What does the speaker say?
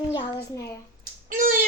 Сміялась з нею. Ну і